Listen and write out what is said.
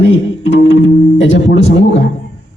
नाही. याच्या पुढे सांगू का?